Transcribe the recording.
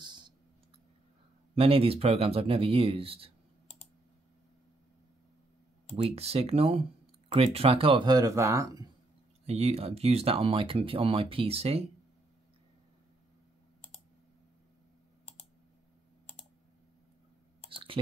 Many of these programs I've never used. Weak signal, GridTracker, I've heard of that. I've used that on my PC. Just click.